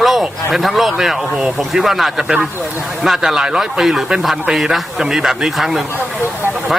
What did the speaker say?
โลกเป็นทั้งโลกเนี่ยโอ้โหผมคิดว่าน่าจะหลายร้อยปีหรือเป็นพันปีนะจะมีแบบนี้ครั้งหนึ่ง เพราะ